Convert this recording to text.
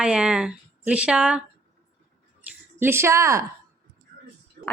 ஏன் லிஷா, லிஷா.